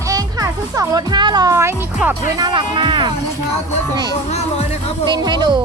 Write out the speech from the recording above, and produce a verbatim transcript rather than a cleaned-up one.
เองค่ะซื้อสองลดห้าร้อยมีขอบด้วยน่ารักมาก นะครับซื้อสองตัวห้าร้อยนะครับผม บินให้ดู